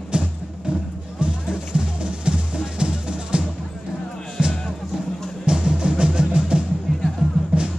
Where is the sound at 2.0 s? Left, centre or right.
Right.